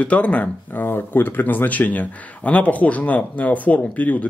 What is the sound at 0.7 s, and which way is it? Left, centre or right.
Speech, left.